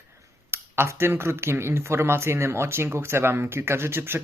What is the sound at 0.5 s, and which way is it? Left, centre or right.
Speech, right.